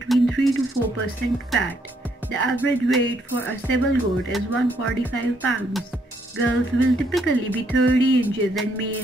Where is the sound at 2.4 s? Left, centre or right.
Centre.